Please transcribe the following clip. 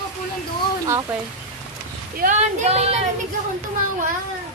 Kulang doon. Okay. Yan, Hindi, may narinig akong tumawa.